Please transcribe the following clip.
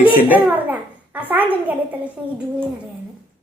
എന്ന് പറഞ്ഞാ അസാഞ്ച് എനിക്ക് അറിയത്തില്ല, പക്ഷെ എനിക്ക് ജൂലിയൻ അറിയാം.